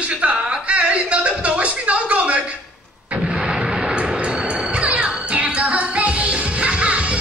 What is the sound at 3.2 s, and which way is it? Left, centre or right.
Artillery fire, centre.